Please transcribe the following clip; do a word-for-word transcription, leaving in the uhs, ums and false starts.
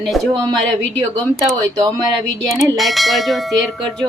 અને જો અમારા વિડીયો ગમતા હોય તો અમારા વિડીયોને લાઈક કરજો, શેર કરજો.